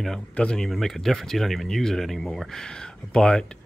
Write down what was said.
Doesn't even make a difference. He doesn't even use it anymore. But